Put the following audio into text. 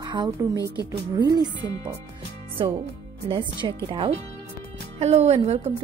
How to make it really simple. So let's check it out. Hello and welcome to